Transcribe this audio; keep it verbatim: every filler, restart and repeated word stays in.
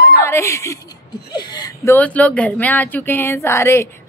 बना रहे हैं। दोस्त लोग घर में आ चुके हैं सारे।